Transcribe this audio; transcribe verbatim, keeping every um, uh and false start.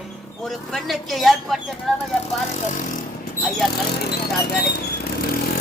ஒரு பெண்ணுக்கு ஏற்பட்ட நிலைமையை பாருங்கள். ஐயா கிளம்பி விட்டார் வேலைக்கு.